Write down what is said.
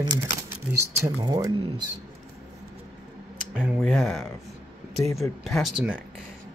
These Tim Hortons. And we have David Pastrnak.